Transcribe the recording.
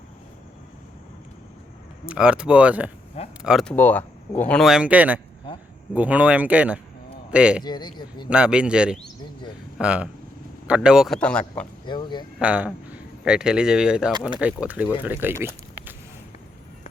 અર્થ બોવા છે. અર્થ બોવા, ગુહણું એમ કે ને, ગુહણું એમ કે ને તે. ઝેરી કે બિન? ના, બિનઝેરી. બિનઝેરી. હા, કડવો ખતરનાક પણ. એવું કે? હા, કઈ ઠેલી જેવી હોય તો આપણને કઈ કોથળી બોથળી કઈ બી.